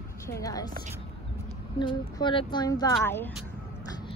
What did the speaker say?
Okay, guys. No recorder going by.